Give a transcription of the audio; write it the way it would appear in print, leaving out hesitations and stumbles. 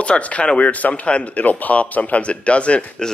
Start's kind of weird. Sometimes it'll pop, sometimes it doesn't. This